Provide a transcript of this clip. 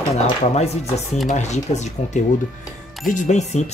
Canal para mais vídeos assim, mais dicas de conteúdo. Vídeos bem simples.